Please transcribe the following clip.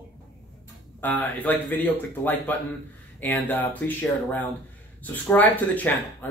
If you like the video, click the like button and please share it around. Subscribe to the channel.